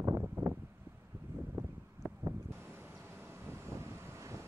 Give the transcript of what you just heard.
(no speech)